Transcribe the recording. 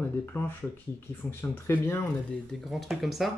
On a des planches qui fonctionnent très bien, on a des grands trucs comme ça.